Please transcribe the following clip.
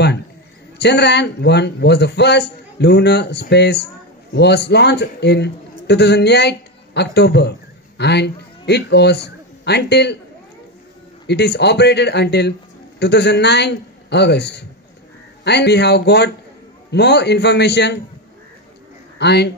1. Chandrayaan 1 was the first lunar space was launched in 2008 October, and it is operated until 2009 August. And we have got more information and.